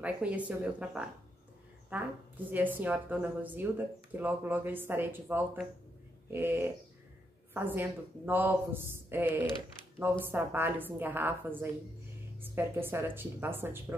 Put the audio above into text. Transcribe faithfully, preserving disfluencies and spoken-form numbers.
Vai conhecer o meu trabalho, tá? Dizer à senhora Dona Rosilda que logo, logo eu estarei de volta é, fazendo novos, é, novos trabalhos em garrafas aí. Espero que a senhora tire bastante proveito.